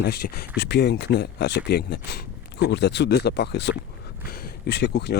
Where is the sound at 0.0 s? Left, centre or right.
Left.